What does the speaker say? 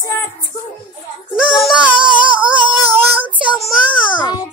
No, no, tell Mom.